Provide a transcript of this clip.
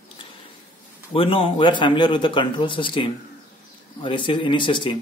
We know we are familiar with the control system or any system.